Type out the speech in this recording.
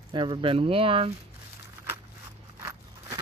Never been worn.